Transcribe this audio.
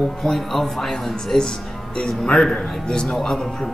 Point of violence is murder. Like, there's no other.